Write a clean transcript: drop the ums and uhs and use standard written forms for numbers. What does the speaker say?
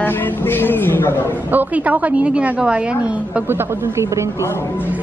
Oo, kita ko kanina ginagawa yan eh. Pagpunta ko dun kay Brent eh.